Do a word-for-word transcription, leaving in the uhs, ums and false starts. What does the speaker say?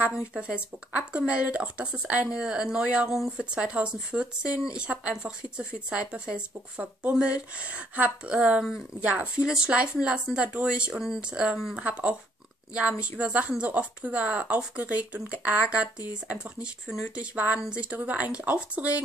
Habe mich bei Facebook abgemeldet. Auch das ist eine Neuerung für zweitausendvierzehn. Ich habe einfach viel zu viel Zeit bei Facebook verbummelt, habe ähm, ja, vieles schleifen lassen dadurch und ähm, habe auch ja, mich über Sachen so oft drüber aufgeregt und geärgert, die es einfach nicht für nötig waren, sich darüber eigentlich aufzuregen.